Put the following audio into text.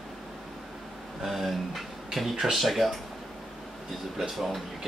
And Candy Crush Saga is the platform you can.